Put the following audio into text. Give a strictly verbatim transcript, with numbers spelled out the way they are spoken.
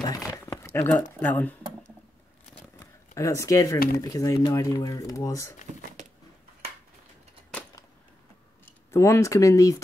Back. I've got that one. I got scared for a minute because I had no idea where it was. The ones come in these